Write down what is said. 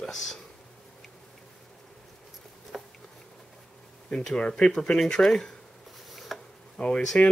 This into our paper pinning tray. Always handy.